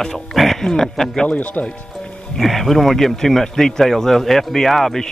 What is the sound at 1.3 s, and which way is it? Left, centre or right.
Speech, left.